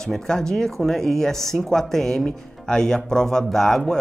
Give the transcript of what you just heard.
Batimento cardíaco, né? E é 5 ATM aí a prova d'água.